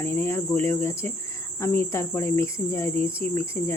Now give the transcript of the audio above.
নেই আর গলেও গেছে। আমি তারপরে মিক্সিং জারে দিয়েছি। Mixing jar.